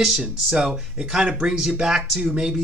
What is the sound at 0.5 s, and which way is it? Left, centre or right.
Speech, centre.